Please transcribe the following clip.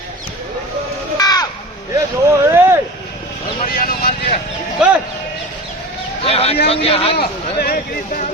એ જો એ.